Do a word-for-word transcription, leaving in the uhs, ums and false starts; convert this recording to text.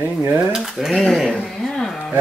Yeah. Damn. Yeah.